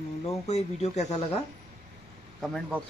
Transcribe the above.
लोगों को ये वीडियो कैसा लगा कमेंट बॉक्स।